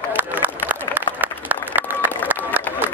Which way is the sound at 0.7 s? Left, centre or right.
Right.